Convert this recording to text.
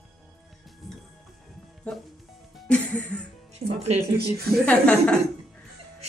Ja. Schöne Prioritäten.